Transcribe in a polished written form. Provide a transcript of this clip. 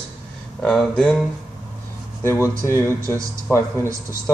Then they will tell you just 5 minutes to start.